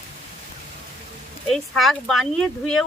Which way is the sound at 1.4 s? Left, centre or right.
Centre.